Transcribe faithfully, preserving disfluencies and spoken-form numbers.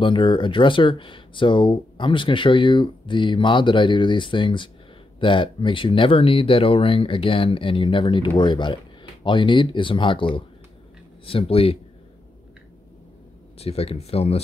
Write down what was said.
Under a dresser. So I'm just gonna show you the mod that I do to these things that makes you never need that O-ring again, and you never need to worry about it. All you need is some hot glue. Simply, see if I can film this.